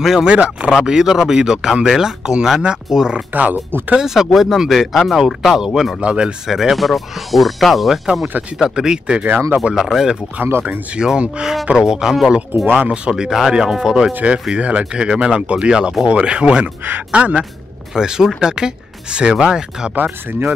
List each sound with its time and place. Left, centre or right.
0.2 s speech: centre
5.9 s speech: centre
6.5 s speech: centre
10.4 s speech: right
11.0 s speech: centre
13.2 s speech: centre